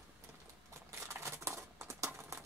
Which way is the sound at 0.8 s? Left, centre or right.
Right.